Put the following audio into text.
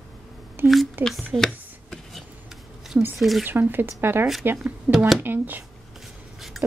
I think this is, let me see which one fits better. Yeah, the 1 inch. The